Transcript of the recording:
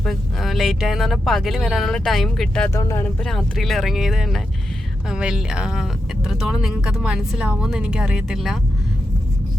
ഇപ്പം ലേറ്റായെന്ന് പറഞ്ഞാൽ പകൽ വരാനുള്ള ടൈം കിട്ടാത്തതുകൊണ്ടാണ് ഇപ്പോൾ രാത്രിയിൽ ഇറങ്ങിയത് തന്നെ. വലിയ എത്രത്തോളം നിങ്ങൾക്കത് മനസ്സിലാവുമെന്ന് എനിക്കറിയത്തില്ല.